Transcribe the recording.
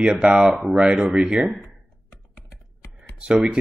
About right over here. So we